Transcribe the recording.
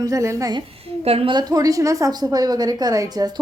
झालेला नाही, कारण मला थोडीशी ना साफसफाई वगैरे करायची आहे.